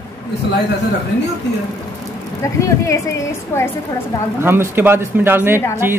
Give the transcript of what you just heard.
ये स्लाइस ऐसे रखनी नहीं होती है? रखनी होती है ऐसे, इसको ऐसे थोड़ा सा डाल दो। हम उसके बाद इसमें डाल रहे हैं।